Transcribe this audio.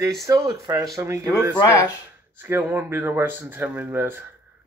They still look fresh. Let me give it a fresh. Scale 1 being the worst and 10 being the best.